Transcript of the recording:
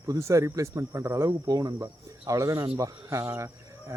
புதுசாக ரீப்ளேஸ்மெண்ட் பண்ணுற அளவுக்கு போகும் நண்பா. அவ்வளோதான் நண்பா.